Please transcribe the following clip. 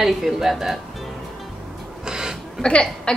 How do you feel about that? Okay, I